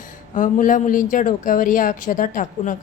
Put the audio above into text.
मुला मुलींच्या डोक्यावर या अक्षदा टाकू नका.